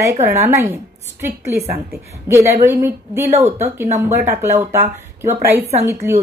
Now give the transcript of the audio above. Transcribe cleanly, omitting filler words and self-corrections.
करणार नाहीये, स्ट्रिक्टली सांगते. गेल्या वेळी मी दिलं होतं की नंबर टाकला होता किंवा प्राइस सांगितली होती.